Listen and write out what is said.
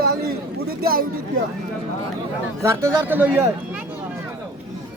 জারতে জারতে লই আয়।